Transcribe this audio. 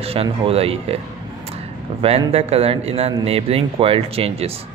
हो रही है। When the current in a neighbouring coil changes.